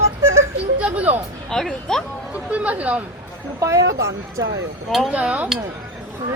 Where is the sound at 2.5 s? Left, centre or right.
Right.